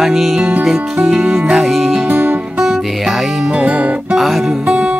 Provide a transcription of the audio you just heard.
にできない出会いもある。